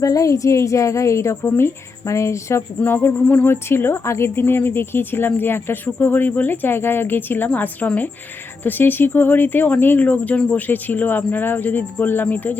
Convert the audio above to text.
বেলা এই যে এই জায়গায় এইরকমই মানে সব নগর ভ্রমণ হচ্ছিল। আগের দিনে আমি দেখিয়েছিলাম যে একটা শুকহরি বলে জায়গায় গেছিলাম আশ্রমে, তো সেই শুকহরিতে অনেক লোকজন বসেছিল। আপনারা যদি বললামই তো।